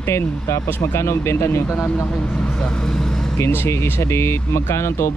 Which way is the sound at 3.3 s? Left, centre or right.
Left.